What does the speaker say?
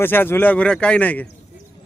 कशा झुल्या घुऱ्या काही नाही की?